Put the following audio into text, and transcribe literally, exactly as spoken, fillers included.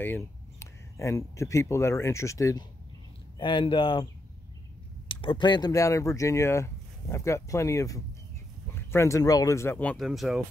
And, and to people that are interested, and uh, or plant them down in Virginia. I've got plenty of friends and relatives that want them, so.